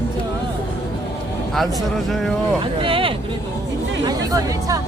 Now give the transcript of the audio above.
안 쓰러져요. 안 돼, 그래도. 아니, 이거 1차.